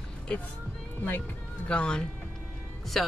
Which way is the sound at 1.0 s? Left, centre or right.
Left.